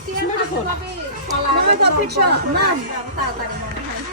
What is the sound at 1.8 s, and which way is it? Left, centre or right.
Speech, right.